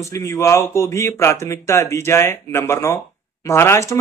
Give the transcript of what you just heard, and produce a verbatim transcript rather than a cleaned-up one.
मुस्लिम युवाओं को भी प्राथमिकता दी जाए। नंबर नौ, महाराष्ट्र।